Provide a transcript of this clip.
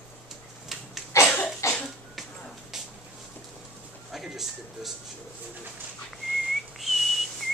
I can just skip this and show it later.